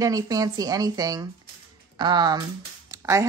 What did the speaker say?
Any fancy anything. I